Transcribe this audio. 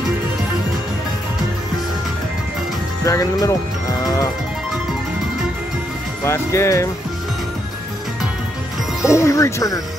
Dragon in the middle. Last game. Oh, we retriggered.